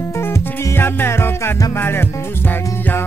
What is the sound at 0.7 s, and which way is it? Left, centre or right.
Music, left.